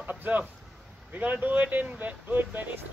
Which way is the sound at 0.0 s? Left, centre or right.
Right.